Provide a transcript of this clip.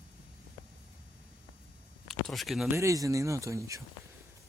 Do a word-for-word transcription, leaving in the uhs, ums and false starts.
Трошки надгризений, ну то нічого.